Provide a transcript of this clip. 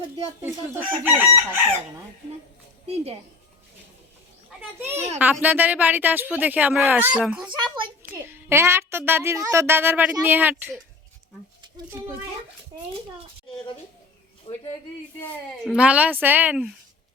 আপনাদের বাড়িতে আসবো দেখে আমরা আসলাম। এ হাট, তোর দাদির তোর দাদার বাড়িতে নিয়ে হাট। ভালো আছেন?